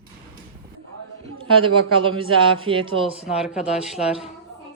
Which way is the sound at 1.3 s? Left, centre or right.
Centre.